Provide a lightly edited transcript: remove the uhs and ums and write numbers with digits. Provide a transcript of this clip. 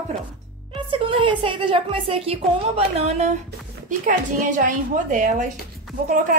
Pronto. Na segunda receita já comecei aqui com uma banana picadinha já em rodelas. Vou colocar